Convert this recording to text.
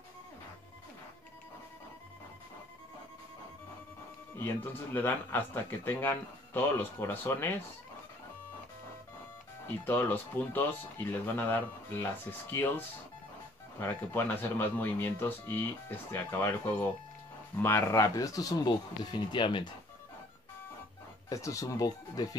Y entonces le dan hasta que tengan todos los corazones y todos los puntos, y les van a dar las skills para que puedan hacer más movimientos y acabar el juego más rápido. Esto es un bug, definitivamente. Esto es un bug definitivamente.